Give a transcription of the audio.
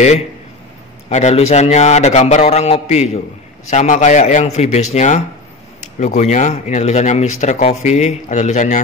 Ada tulisannya, ada gambar orang ngopi tuh. Sama kayak yang freebase-nya, logonya. Ini ada tulisannya Mr. Coffee, ada tulisannya